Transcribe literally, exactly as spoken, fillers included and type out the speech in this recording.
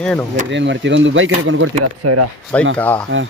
ಏನು? ಹಾಗಾದ್ರೆ ಏನ್ ಮಾಡ್ತೀರಾ? ಒಂದು ಬೈಕ್ ತಗೊಂಡು ಕೊಡ್ತೀರಾ ಹತ್ತು ಸಾವಿರ? ಬೈಕಾ? ಹಾ.